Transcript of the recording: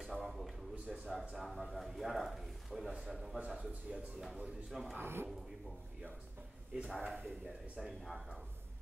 ვამბობთ, რომ რუსეთს აქვს ძალიან მაგარი იარაღი, ყველას რატომღაც ასოციაცია მოდის, რომ ატომური ბომბი აქვს. ეს არაფერი არა, ეს არის ნაგავი.